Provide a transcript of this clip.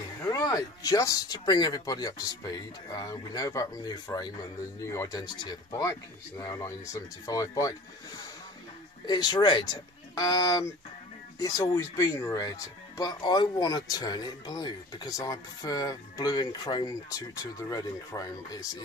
Right, just to bring everybody up to speed, we know about the new frame and the new identity of the bike. It's now a 1975 bike. It's red. It's always been red, but I want to turn it blue because I prefer blue and chrome to the red and chrome. It's